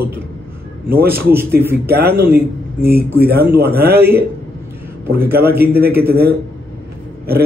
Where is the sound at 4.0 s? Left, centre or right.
Centre.